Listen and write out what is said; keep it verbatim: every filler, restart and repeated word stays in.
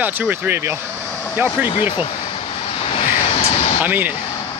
About two or three of y'all. Y'all are pretty beautiful. I mean it.